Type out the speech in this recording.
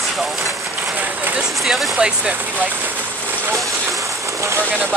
And this is the other place that we like to go to when we're going to buy.